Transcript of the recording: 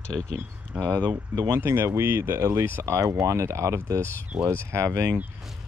Taking. The one thing that at least I wanted out of this was having